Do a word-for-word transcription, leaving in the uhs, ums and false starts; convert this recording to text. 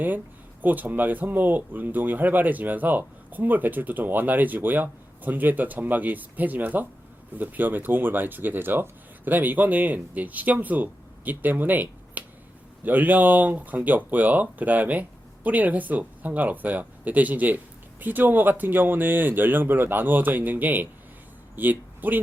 코 점막의 섬모 운동이 활발해지면서 콧물 배출도 좀 원활해지고요. 건조했던 점막이 습해지면서 좀 더 비염에 도움을 많이 주게 되죠. 그 다음에 이거는 이제 식염수이기 때문에 연령 관계없고요. 그 다음에 뿌리는 횟수 상관없어요. 근데 대신 이제 피지오머 같은 경우는 연령별로 나누어져 있는 게 이게 뿌리는